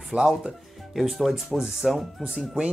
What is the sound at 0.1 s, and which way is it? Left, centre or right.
Speech, centre.